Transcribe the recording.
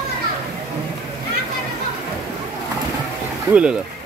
Wih, lho.